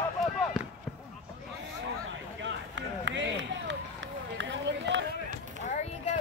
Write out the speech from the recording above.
There you go.